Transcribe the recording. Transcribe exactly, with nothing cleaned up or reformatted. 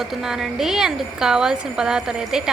అవుతున్నానండి. అందుకు కావాల్సిన పదార్థాలు అయితే.